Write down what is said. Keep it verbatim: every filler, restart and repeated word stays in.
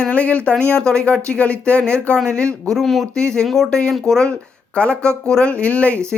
நிலையில் தனியார் தொலைக்காட்சிக்கு அளித்த நேர்காணலில் குருமூர்த்தி, செங்கோட்டையன் குரல் கலக்கக் குரல் இல்லை.